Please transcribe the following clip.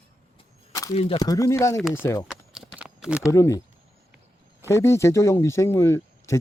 이 이제 거름이라는 게 있어요. 이 거름이 퇴비 제조용 미생물.